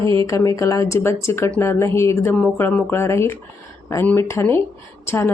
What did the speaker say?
हे एकामेकाला अजिबात चिकटणार नाही, एकदम मोकळा मोकळा राहील आणि मिठाने छान.